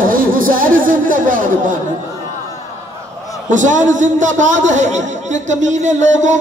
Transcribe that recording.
हुसैन जिंदाबाद बन, हुसैन जिंदाबाद है कि कमीने लोगों।